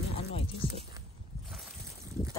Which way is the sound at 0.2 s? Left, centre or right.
Centre.